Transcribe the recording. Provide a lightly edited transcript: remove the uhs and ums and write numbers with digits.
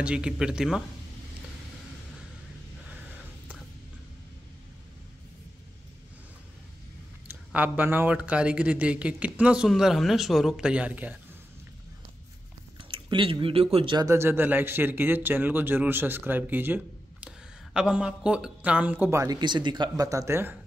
जी की प्रतिमा। आप बनावट कारीगरी देखिए, कितना सुंदर हमने स्वरूप तैयार किया है। प्लीज़ वीडियो को ज़्यादा से ज़्यादा लाइक शेयर कीजिए, चैनल को ज़रूर सब्सक्राइब कीजिए। अब हम आपको काम को बारीकी से बताते हैं।